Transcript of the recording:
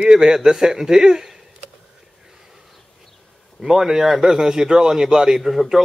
You ever had this happen to you? Minding your own business, you're drilling your bloody